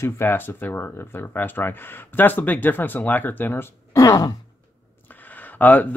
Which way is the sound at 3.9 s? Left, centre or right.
Left.